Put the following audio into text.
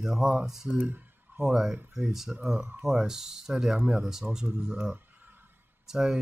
的话是后来可以是2，后来在2秒的时候速度是2，在。